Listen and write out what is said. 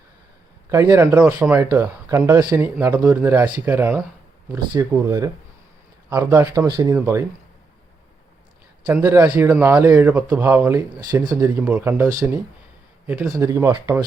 കഴിഞ്ഞ 2.5 വർഷമായിട്ട് കണ്ടകശനി നടന്നു വരുന്ന രാശിക്കാരാണ് വൃശ്ചികക്കൂറുകാർ. അർദ്ധാഷ്ടമ ശനി എന്ന് പറയും. ചന്ദ്രരാശിയുടെ 4, 7, 10 ഭാവങ്ങളിൽ ശനി സഞ്ചരിക്കുമ്പോൾ കണ്ടകശനി, 8-ൽ സഞ്ചരിക്കുമ്പോൾ അഷ്ടമ.